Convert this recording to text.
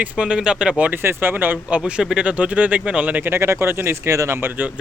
পর্যন্ত কিন্তু আপনারা বডি সাইজ পাবেন। অবশ্যই ভিডিওটা ধৈর্য ধরে দেখবেন। অনলাইনে কেনাকাটা করার জন্য স্ক্রিনে দেওয়া নাম্বার।